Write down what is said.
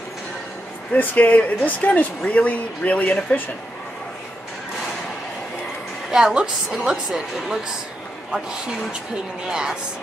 This gun is really, really inefficient. Yeah, it looks like a huge pain in the ass.